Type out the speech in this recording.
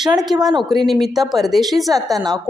शिक्षण किंवा नोकरीनिमित्त परदेशी जाताना.